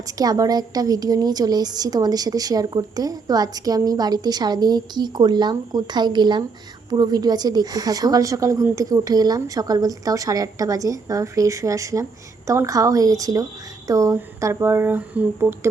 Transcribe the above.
আজকে আবারও একটা ভিডিও নিয়ে চলে এসেছি তোমাদের সাথে শেয়ার করতে। তো আজকে আমি বাড়িতে সারাদিনে কী করলাম, কোথায় গেলাম, পুরো ভিডিও আছে, দেখতে থাকো। সকাল সকাল ঘুম থেকে উঠে গেলাম, সকাল বলতে তাও 8:30 বাজে। তারপর ফ্রেশ হয়ে আসলাম, তখন খাওয়া হয়ে গেছিলো। তো তারপর পড়তে।